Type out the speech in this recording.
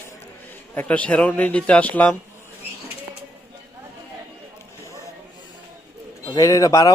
একটা শেরওয়ানি নিতে আসলাম। এটা বাড়া।